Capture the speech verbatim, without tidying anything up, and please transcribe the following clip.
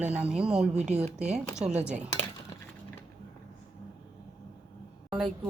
আমি মূল ভিডিওতে চলে যাই। আলাইকুম।